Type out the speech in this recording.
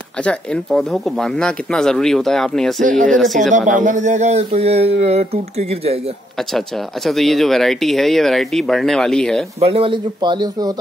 अच्छा, इन पौधों को बांधना कितना जरूरी होता है? आपने ऐसे ये रस्सी से बांधा नहीं जाएगा तो ये टूट के गिर जाएगा। अच्छा, तो ये जो वैरायटी है ये वैरायटी बढ़ने वाली है। बढ़ने वाली जो पाली उसमें होता।